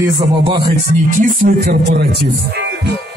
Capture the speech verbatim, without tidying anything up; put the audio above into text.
Забабахать некислый корпоратив.